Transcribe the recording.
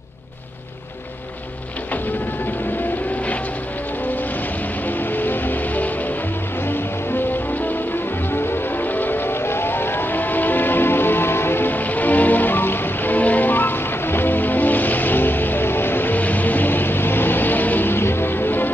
(no speech)